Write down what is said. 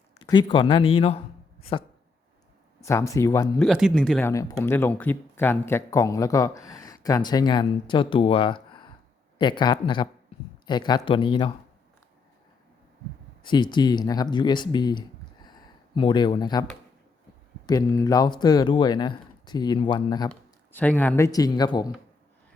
คลิปก่อนหน้านี้เนาะสัก 3-4 วันหรืออาทิตย์หนึ่งที่แล้วเนี่ยผมได้ลงคลิปการแกะกล่องแล้วก็การใช้งานเจ้าตัว Air Card นะครับ Air Card ตัวนี้เนาะ 4G นะครับ USB โมเดลนะครับ เป็นเราเตอร์ด้วยนะ 3 in 1 นะครับ ใช้งานได้จริงครับผม